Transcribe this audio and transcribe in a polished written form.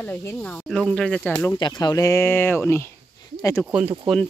เลยเห็นเงา ลงเลยจ้ะ ลงจากเขาแล้วนี่ ได้ทุกคนทุกคน